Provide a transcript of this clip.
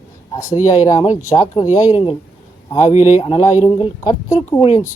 அசதியாயிராமல் ஜாக்கிரதையாயிருங்கள். ஆவியிலே அனலாயிருங்கள். கர்த்தருக்கு ஊழியம்.